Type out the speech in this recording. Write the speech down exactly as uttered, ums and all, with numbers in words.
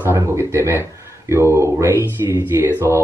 하는 거기 때문에 요 레이 시리즈에서.